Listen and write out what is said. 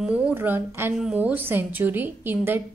More run and more century in the.